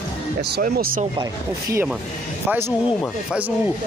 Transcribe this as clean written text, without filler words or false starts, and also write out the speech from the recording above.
É só emoção, pai. Confia, mano. Faz o U, mano. Faz o U.